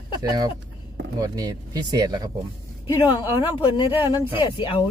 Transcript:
แสดงว่างวดนี้พิเศษแล้วครับผม พี่น้องเอาน้ำเพิ่นในเด้อน้ำเสียสิเอา